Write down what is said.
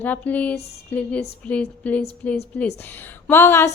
Please please please please please please. मग.